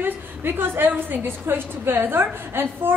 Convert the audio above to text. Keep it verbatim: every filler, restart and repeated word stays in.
Because everything is crushed together and four.